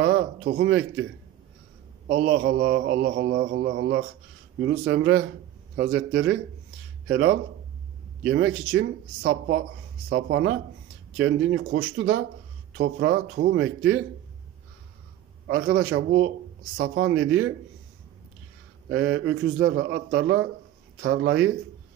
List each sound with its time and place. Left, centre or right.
0.0 s a man's voice: right
2.0 s speech: right
4.6 s a man's voice: right
15.4 s a man's voice: right
18.9 s a man's voice: right